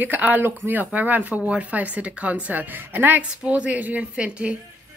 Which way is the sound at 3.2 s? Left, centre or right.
Centre.